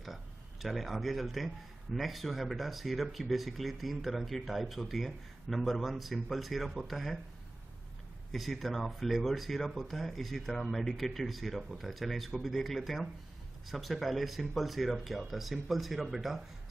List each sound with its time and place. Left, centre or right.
0.0 s a sound: centre
2.0 s speech: centre
8.3 s speech: centre